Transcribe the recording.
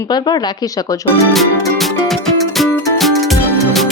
પર પણ રાખી શકો છો.